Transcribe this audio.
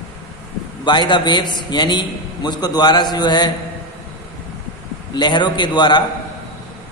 By the waves, यानी मुझको द्वारा से जो है लहरों के द्वारा।